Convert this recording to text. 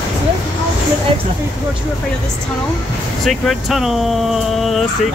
So there's the ultimate exit for people who are too afraid of this tunnel. Secret tunnel!